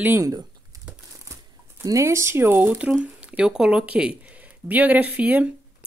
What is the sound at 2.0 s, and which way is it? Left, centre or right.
Speech, right.